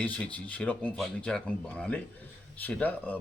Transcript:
এসেছি সেরকম ফার্নিচার এখন বানালে সেটা।